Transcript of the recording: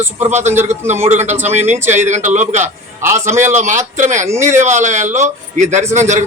సుప్రభాతం జరుగుతుందో 3 గంటల సమయం నుంచి 5 గంటల లోపుగా ఆ సమయంలో మాత్రమే అన్ని దేవాలయాల్లో ఈ దర్శనం జరుగుతుంది.